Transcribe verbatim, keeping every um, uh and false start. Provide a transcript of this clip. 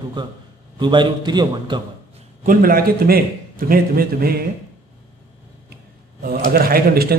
To का two by root three और one का वन। कुल मिला के तुम्हें तुम्हें तुम्हें तुम्हें अगर height and distance.